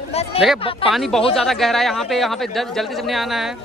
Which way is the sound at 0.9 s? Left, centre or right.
Centre.